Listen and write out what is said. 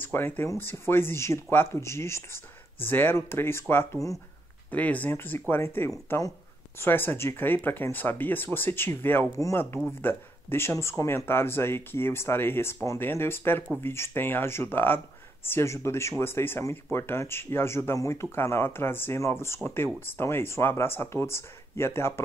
41. Se for exigido 4 dígitos, 0341 341. Então, só essa dica aí para quem não sabia. Se você tiver alguma dúvida, deixa nos comentários aí que eu estarei respondendo. Eu espero que o vídeo tenha ajudado. Se ajudou, deixa um gostei, isso é muito importante e ajuda muito o canal a trazer novos conteúdos. Então é isso, um abraço a todos e até a próxima.